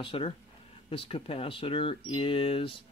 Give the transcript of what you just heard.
This capacitor is